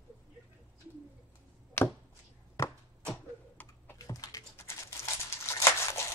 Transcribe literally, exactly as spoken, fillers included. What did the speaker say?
(no speech)